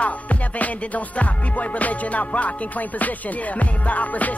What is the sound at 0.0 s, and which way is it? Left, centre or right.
Music, left.